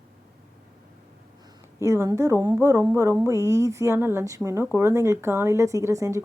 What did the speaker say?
இது வந்து ரொம்ப ரொம்ப ரொம்ப ஈஸியான லன்ச் மெனு. குழந்தைங்களுக்கு காலையில் சீக்கிரம் செஞ்சு.